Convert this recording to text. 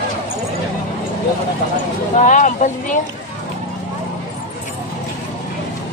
Bali.